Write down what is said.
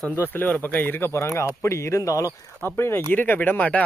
சந்தோஷத்துலேயே ஒரு பக்கம் இருக்க போகிறாங்க. அப்படி இருந்தாலும் அப்படி நான் இருக்க விட மாட்டேன்.